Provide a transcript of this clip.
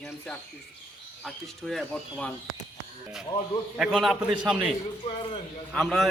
Artist হয়ে বর্তমান এখন আপনাদের সামনে আমরা।